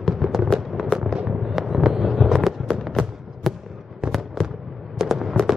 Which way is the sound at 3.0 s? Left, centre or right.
Centre.